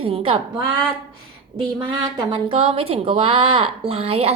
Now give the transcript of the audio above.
ถึงกับว่า ดีมากแต่มันก็ไม่ถึงกับว่าร้าย